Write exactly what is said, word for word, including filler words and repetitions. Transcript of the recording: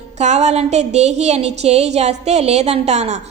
కావాలంటే దేహీ అని చేయి జాస్తే లేదంటానా?